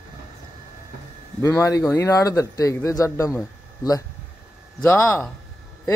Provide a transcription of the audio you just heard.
बीमारी कोनी, नाड़ धर टेक दे जाड्डा में। ले, जा।